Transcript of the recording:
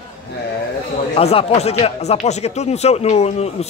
É, as apostas aqui é tudo no seu. No